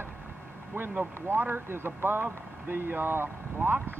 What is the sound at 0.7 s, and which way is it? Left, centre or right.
Speech, right.